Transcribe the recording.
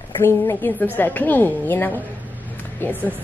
Clean, getting some stuff clean, you know? Getting some